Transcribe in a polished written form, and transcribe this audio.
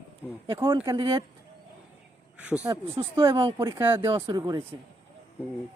এখন ক্যান্ডিডেট সুস্থ এবং পরীক্ষা দেওয়া শুরু করেছে।